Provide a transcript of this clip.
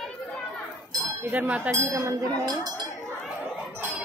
इधर माता जी का मंदिर है।